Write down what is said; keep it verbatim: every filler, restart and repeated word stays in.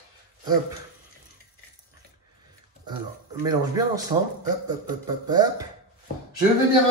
Hop. Alors, on mélange bien l'ensemble. Hop, hop, hop, hop, hop. Je vais venir.